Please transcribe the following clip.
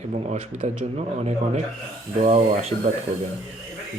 এবং অস্মিতার জন্য অনেক অনেক দোয়া ও আশীর্বাদ করবেন।